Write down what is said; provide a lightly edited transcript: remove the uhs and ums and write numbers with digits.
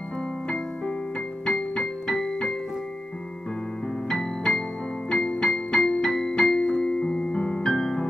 (no speech)